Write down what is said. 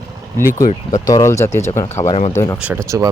Liquid বা তরল জাতীয় যে কোনো খাবারের মধ্যে ওই নকশাটা চোবাবেন।